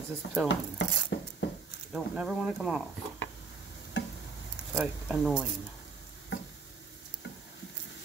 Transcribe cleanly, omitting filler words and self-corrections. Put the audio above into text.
This is peeling. Don't never want to come off. It's like annoying.